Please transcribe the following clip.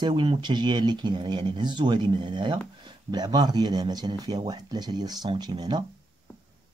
المتجهه اللي كاين هنا، يعني نهزو هذه من هنايا بالعبار ديالها، مثلا فيها واحد 3 ديال السنتيم هنا.